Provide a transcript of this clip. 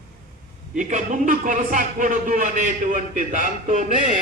ఇక ముందు కొనసాగకూడదు అనేటువంటి దాంతోనే.